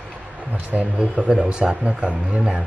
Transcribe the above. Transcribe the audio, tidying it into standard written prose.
Mà xem thử coi cái độ sệt nó cần như thế nào.